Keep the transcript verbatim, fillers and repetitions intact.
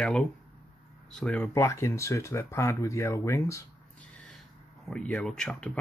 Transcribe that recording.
Yellow. So they have a black insert to their pad with yellow wings, or a yellow chapter.